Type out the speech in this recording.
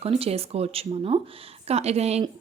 చేసుకోవచ్చు మనం.